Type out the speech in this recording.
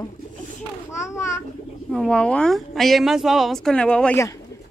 Guagua. ¿Guagua? Ahí hay más guagua, vamos con la guagua ya.